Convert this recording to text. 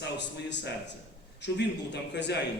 В своє серце, щоб він був там хазяїн.